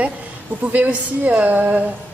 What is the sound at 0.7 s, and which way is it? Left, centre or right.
Speech, right.